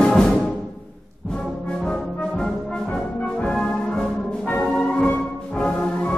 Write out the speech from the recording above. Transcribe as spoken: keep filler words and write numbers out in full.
(no speech)